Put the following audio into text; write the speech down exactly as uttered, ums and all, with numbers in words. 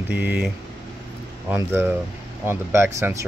The on the on the back sensor.